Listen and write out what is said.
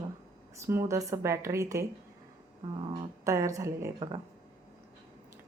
Smooth असं batter इथे तयार झालेलं आहे बघा.